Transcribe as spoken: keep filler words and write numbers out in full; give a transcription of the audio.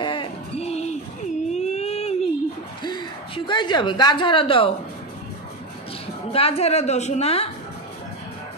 শুকাই যাবে। গা ঝাড়া দাও, গা ঝাড়া দাও সোনা।